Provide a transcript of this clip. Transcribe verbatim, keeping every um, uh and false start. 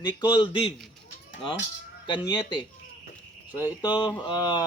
Nicole Div, no? Cañete. So ito ah,